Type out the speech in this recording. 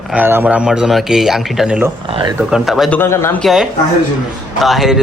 আর আমার আম্মার জন্য আর কি আংটিটা নিল। আর এই দোকানটা, ভাই দোকানটার নাম কি হয়? তাহের। তাহের।